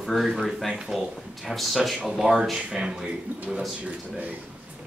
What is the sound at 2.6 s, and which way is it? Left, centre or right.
Speech, right.